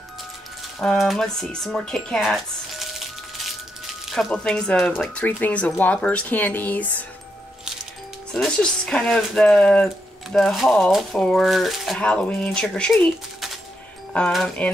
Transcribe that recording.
Let's see, some more Kit Kats. A couple things of, like three things of Whoppers candies. So this is kind of the haul for a Halloween trick-or-treat. And